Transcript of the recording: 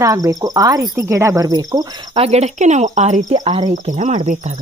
ಆಗಬೇಕು, ಆ ರೀತಿ ಗಿಡ ಬರಬೇಕು. ಆ ಗಿಡಕ್ಕೆ ನಾವು ಆ ರೀತಿ ಆರೈಕೆನ ಮಾಡಬೇಕಾಗುತ್ತೆ.